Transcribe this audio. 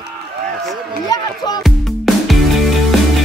Was eine Kappe.